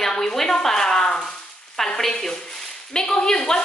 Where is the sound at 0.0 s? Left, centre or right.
Left.